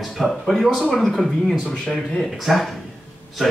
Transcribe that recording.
His pub. But he also wanted the convenience of a shaved head. Exactly. So